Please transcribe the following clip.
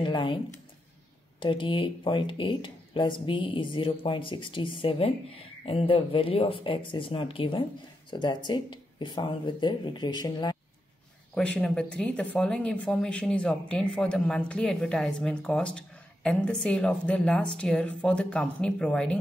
Line 38.8 plus B is 0.67 and the value of x is not given. So that's it. We found with the regression line. Question number 3. The following information is obtained for the monthly advertisement cost and the sale of the last year for the company providing